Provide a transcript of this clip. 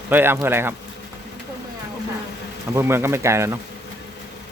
ร้อยเอ็ดอำเภออะไรครับ อำเภอเมืองค่ะ อำเภอเมืองก็ไม่ไกลแล้วเนาะ